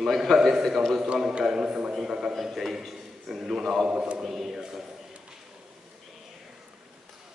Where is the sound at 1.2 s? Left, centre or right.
Centre.